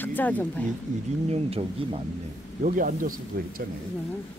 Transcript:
탁자 좀 봐요. 1인용 저기 많네. 여기 앉아서도 했잖아요.